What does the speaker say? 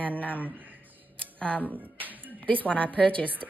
And this one I purchased.